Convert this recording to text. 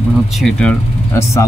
হচ্ছে এটার।